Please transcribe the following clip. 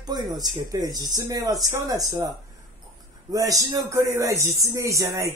っぽいのをつけて実名は使うなって言ったら、わしのこれは実名じゃない。